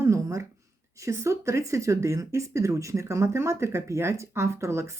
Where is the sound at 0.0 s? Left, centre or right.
Right.